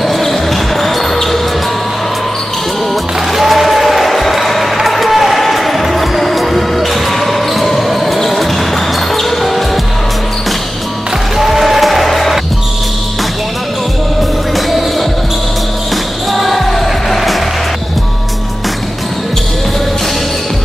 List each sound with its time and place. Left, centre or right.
0.0 s basketball bounce: centre
3.3 s music: centre
9.1 s basketball bounce: centre
11.3 s music: centre
14.5 s music: centre
16.3 s music: centre